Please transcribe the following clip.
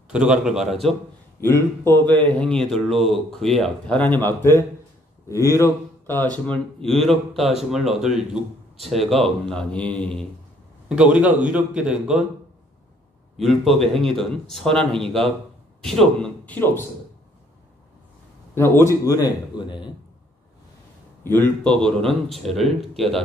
들어가는 걸 말하죠. 율법의 행위들로 그의 앞에, 하나님 앞에 의롭다 하심을 얻을 육체가 없나니. 그러니까 우리가 의롭게 된 건 율법의 행위든 선한 행위가 필요 없어요. 그냥 오직 은혜예요, 은혜. 율법으로는 죄를 깨달아.